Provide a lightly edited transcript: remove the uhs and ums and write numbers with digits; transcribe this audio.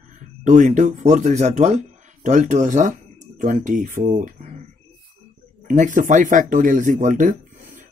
2 into 4 3 are 12, 12 2 are 24. Next, 5 factorial is equal to